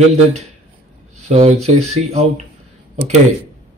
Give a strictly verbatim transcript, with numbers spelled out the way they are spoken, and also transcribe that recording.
Build it. So it says cout. Okay.